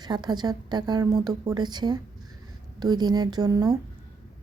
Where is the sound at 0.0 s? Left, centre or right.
Centre.